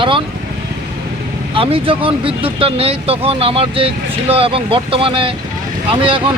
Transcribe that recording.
কারণ আমি যখন বিদ্যুৎটা নেই তখন আমার যে ছিল এবং বর্তমানে আমি এখন